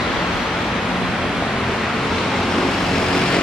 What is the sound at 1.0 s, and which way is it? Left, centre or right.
Vehicle, centre.